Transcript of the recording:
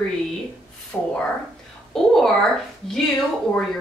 3, 4, or you or your